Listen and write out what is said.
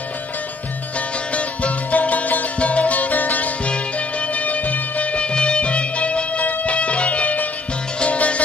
(no speech)